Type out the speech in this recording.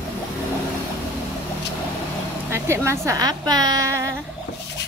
Adik masak apa?